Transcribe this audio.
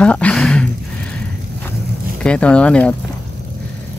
Oke teman-teman, lihat.